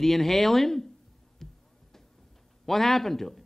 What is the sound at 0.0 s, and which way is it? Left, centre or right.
Speech, centre.